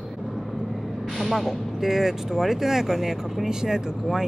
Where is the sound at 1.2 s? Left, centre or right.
Centre.